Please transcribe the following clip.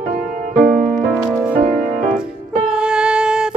Breath.